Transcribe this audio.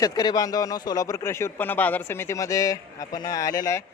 शेतकरी बांधवांनो, सोलापूर कृषी उत्पन्न बाजार समितीमध्ये आपण आलेला आहे.